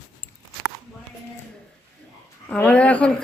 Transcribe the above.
আমাদের এখন।